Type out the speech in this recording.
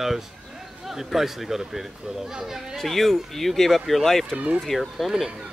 You've basically got to be in it for the long haul. So you gave up your life to move here permanently.